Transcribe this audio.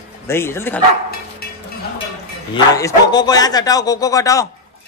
दही जल्दी खा ले। ये इस कोको को यहाँ से हटाओ, कोको को हटाओ।